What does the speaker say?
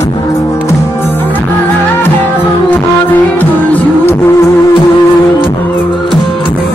And all I ever wanted was you.